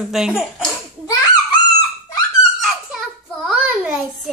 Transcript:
Thing.